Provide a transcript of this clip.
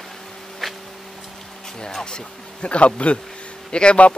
Ya, sip. Kabel. Ya kayak bapak.